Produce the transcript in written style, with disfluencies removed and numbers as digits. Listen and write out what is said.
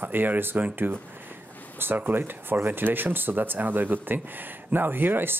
Air is going to circulate for ventilation, so that's another good thing. Now here I